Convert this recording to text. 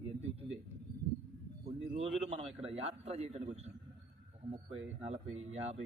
ఎంత అవుతుంది. కొన్ని రోజులు మనం ఇక్కడ యాత్ర చేయడానికి వచ్చినాం. ఒక 30, 40, 50.